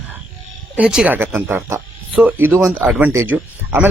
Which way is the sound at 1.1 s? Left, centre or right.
Right.